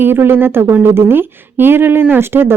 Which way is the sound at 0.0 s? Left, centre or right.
Right.